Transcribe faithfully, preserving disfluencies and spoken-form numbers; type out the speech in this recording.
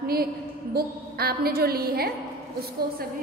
अपनी बुक आपने जो ली है उसको सभी।